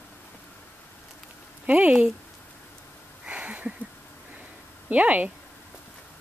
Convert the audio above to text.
Hey. Jij.